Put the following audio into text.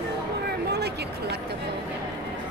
More like your collectible.